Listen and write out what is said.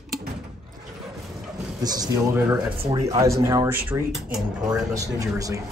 This is the elevator at 40 Eisenhower Street in Paramus, New Jersey.